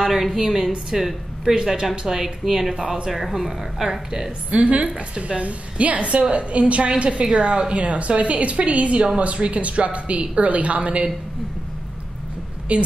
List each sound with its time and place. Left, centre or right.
0.0 s a woman's voice: centre
1.5 s speech: centre
1.9 s a woman's voice: centre
4.5 s a woman's voice: right
12.7 s a woman's voice: right